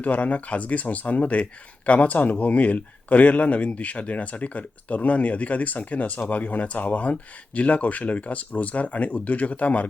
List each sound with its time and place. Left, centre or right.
0.0 s speech: left